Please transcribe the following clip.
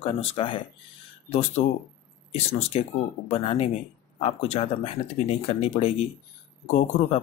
का नुस्खा है। दोस्तों, इस नुस्खे को बनाने में आपको ज़्यादा मेहनत भी नहीं करनी पड़ेगी। गोखरू का।